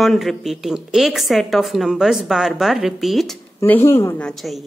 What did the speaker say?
Non repeating, एक set of numbers bar bar repeat नहीं होना चाहिए।